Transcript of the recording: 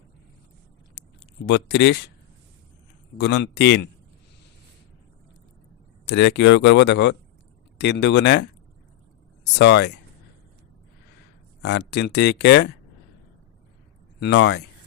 32 গুণন 3। তাহলে এটা কীভাবে করবো দেখো, 3 দুগুণে 6 আর 3 তিরিকে 9।